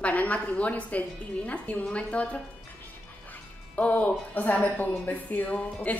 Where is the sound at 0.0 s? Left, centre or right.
Left.